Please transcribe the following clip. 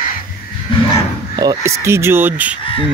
और इसकी जो।